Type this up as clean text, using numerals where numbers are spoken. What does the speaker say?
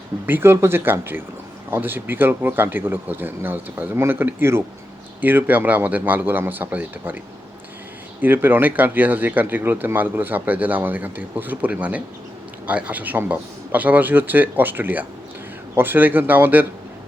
বিকল্প যে কান্ট্রিগুলো, আমাদের সেই বিকল্প কান্ট্রিগুলো খোঁজে নেওয়া যেতে পারে। মনে করেন ইউরোপ, ইউরোপে আমরা আমাদের মালগুলো আমরা সাপ্লাই দিতে পারি। ইউরোপের অনেক কান্ট্রি আছে যে কান্ট্রিগুলোতে মালগুলো সাপ্লাই দিলে আমাদের এখান থেকে প্রচুর পরিমাণে আয় আসা সম্ভব। পাশাপাশি হচ্ছে অস্ট্রেলিয়া। অস্ট্রেলিয়া কিন্তু আমাদের।